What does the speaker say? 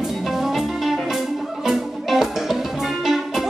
(no speech)